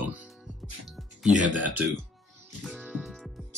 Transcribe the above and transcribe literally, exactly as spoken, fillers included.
You have that too.